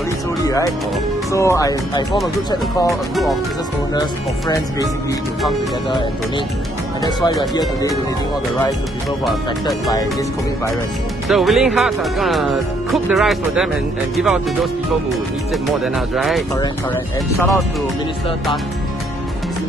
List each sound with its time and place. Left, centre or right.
1.3 s speech: centre
7.0 s speech: centre
9.2 s speech: centre
11.2 s speech: centre